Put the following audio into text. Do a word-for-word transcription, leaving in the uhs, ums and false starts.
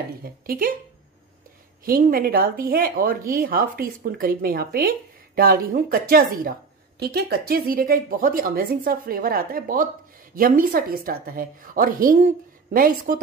डाली है, ठीक है, हींग मैंने डाल दी है। और ये हाफ टी स्पून करीब मैं यहाँ पे डाल रही हूँ कच्चा जीरा, ठीक है। कच्चे जीरे का एक बहुत ही अमेजिंग सा फ्लेवर आता है, बहुत यम्मी सा टेस्ट आता है। और हींग मैं इसको।